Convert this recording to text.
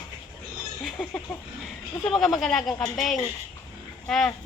Gusto mo ka mag-alagang kambing? Ha?